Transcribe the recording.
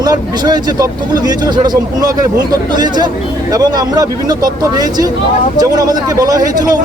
ওনার বিষয়ে যে তথ্যগুলো দিয়েছিল সেটা সম্পূর্ণ আকারে ভুল তথ্য দিয়েছে এবং আমরা বিভিন্ন তথ্য পেয়েছি। যেমন আমাদেরকে বলা হয়েছিল।